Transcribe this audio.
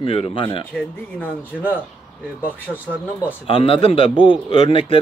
Hani kendi inancına bakış açılarından bahsediyorum. Anladım da bu örnekleri.